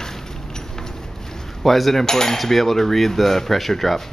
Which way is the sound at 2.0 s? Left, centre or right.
Centre.